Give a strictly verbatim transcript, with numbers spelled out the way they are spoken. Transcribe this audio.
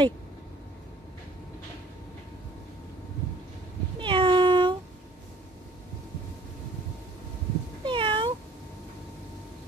Meow. Meow.